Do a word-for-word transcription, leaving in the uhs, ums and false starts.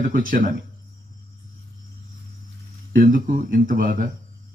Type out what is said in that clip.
మీదకి వచ్చానని. ఎందుకు ఇంత బాధ?